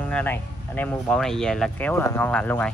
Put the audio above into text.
Này anh em mua bộ này về là kéo là ngon lành luôn rồi.